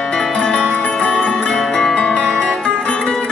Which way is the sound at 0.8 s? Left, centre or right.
Left.